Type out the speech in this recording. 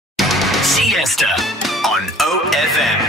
Siesta on OFM.